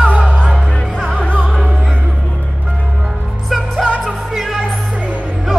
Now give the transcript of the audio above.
I can count on you. Sometimes I feel like saying no.